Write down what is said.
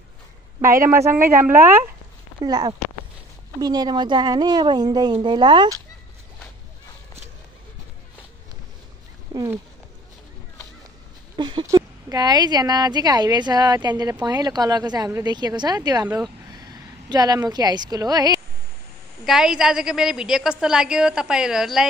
भाइ र मसँगै जाऊँ ल। ल विनय र म जाने अब हिँड्दै हिँड्दै ल। गाइज यहाँ नजिक हाइवे छ, त्यहाँनिर पहेँलो कलरको चाहिँ हाम्रो देखिएको छ, त्यो हाम्रो ज्वालामुखी हाई स्कुल हो है। गाइज आजको मेरो भिडियो कस्तो लाग्यो तपाईँहरूलाई?